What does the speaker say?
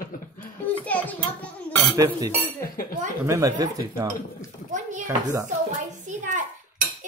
He was standing up in the I'm 50. I'm in my 50s now. 1 year. Can't do that. So I see that.